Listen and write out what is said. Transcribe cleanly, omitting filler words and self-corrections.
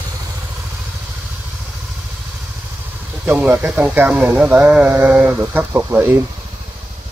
Nói chung là cái tăng cam này nó đã được khắc phục là im.